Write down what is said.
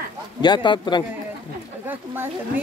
Ya está tranquilo.